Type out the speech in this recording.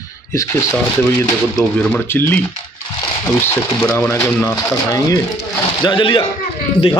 इसके साथ है भाई ये देखो दो विरमर चिल्ली। अब इससे बना बना के हम नाश्ता खाएंगे। जा जल्दी जा, दिखा।